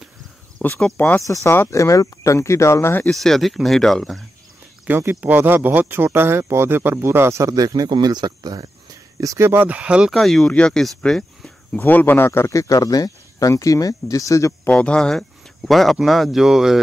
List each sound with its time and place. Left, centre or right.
0.6 s speech: left
1.2 s speech: left
3.1 s speech: centre
4.8 s speech: right
7.4 s speech: right
9.4 s speech: right
9.7 s speech: right
10.1 s speech: centre
10.5 s speech: centre
11.8 s speech: left
12.3 s speech: left
14.7 s speech: centre